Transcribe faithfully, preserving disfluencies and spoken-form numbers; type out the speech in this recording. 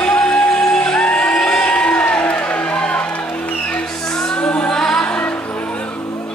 So I go.